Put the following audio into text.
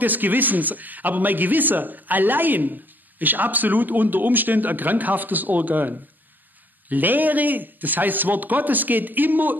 Des Gewissens. Aber mein Gewissen allein ist absolut unter Umständen ein krankhaftes Organ. Lehre, das heißt, das Wort Gottes geht immer